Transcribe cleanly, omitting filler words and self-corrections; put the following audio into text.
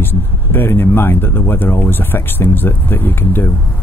Bearing in mind that the weather always affects things that you can do.